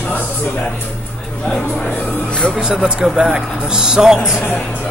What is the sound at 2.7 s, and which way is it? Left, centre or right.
A man's voice, centre.